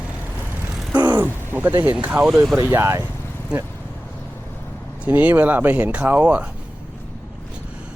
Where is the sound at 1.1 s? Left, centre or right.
Right.